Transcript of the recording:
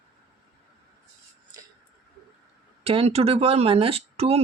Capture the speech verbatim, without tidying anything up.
Ten to the power minus two.